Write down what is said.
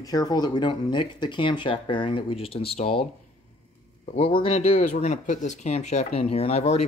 Be careful that we don't nick the camshaft bearing that we just installed. But what we're going to do is we're going to put this camshaft in here, and I've already